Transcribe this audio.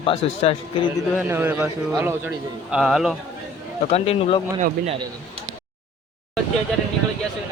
પાછું સ્ટાર્ટ કરી દીધું છે ને હવે પાછું. હાલો, ચડી જઈએ. હા, હાલો, તો કન્ટિન્યુ બ્લોગમાં ને બિના રહેજો. અત્યારે નીકળી ગયા છે.